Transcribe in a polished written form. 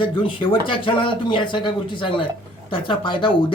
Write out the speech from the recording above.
घेऊन शेवटच्या क्षणाला तुम्ही या सगळ्या गोष्टी सांगणार, त्याचा फायदा उद्या.